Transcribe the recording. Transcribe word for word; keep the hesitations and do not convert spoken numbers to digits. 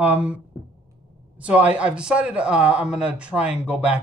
Um, so I, I've decided uh, I'm gonna try and go back.